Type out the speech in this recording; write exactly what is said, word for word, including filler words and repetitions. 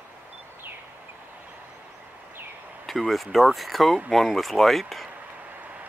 Two with dark coat, one with light.